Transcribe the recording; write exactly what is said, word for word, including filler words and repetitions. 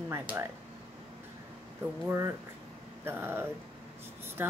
My butt. The work, the stuff.